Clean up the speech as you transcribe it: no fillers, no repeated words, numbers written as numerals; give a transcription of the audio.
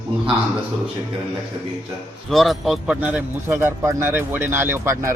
म्हणून हा अंदाज सर्व शेतकऱ्यांनी लक्षात घ्यायचा. जोरात पाऊस पडणार आहे, मुसळधार पडणार आहे, वडे नाले पडणार.